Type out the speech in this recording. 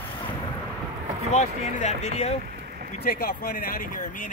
If you watch the end of that video, we take off running out of here, and me and